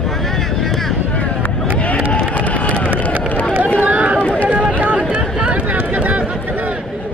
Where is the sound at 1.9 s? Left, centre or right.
Left.